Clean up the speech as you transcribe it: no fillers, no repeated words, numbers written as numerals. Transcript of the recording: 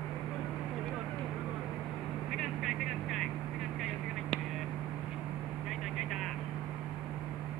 セカンド近い、セカンド近い、セカンド近い、寄せが入ってる。開いた、開いた。